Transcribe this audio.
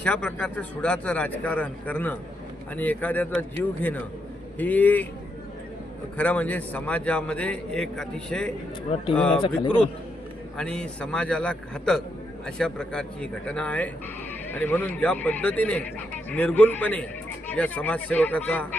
अशा प्रकारचं सुडाचं राजकारण करणं आणि एखाद्याचा जीव घेणं ही खरं म्हणजे समाजामध्ये एक अतिशय विकृत आणि समाजाला घातक अशा प्रकारची घटना आहे. आणि म्हणून ज्या पद्धतीने निर्घृणपणे या समाजसेवकाचा.